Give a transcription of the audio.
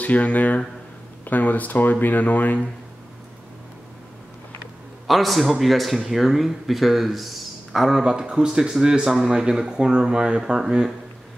Here and there, playing with his toy, being annoying. Honestly, hope you guys can hear me because I don't know about the acoustics of this. I'm like in the corner of my apartment.